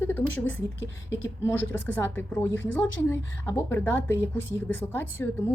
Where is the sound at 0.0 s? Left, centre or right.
Left.